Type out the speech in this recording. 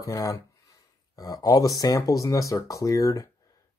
On. All the samples in this are cleared.